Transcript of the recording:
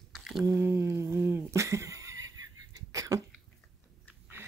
Come.